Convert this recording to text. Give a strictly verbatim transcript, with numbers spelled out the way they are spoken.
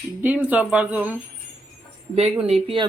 ডিম চপ ভাজুম, বেগুনি, পেঁয়াজ।